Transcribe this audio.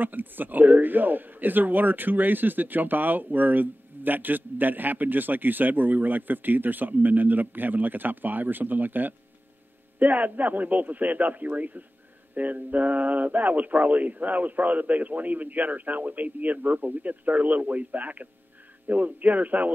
Run. So there you go. Is there one or two races that jump out where that happened just like you said, where we were like 15th or something and ended up having like a top five or something like that? Yeah, definitely both the Sandusky races. And that was probably the biggest one. Even Jennerstown, we made the invert, but we did start a little ways back, and it was Jennerstown.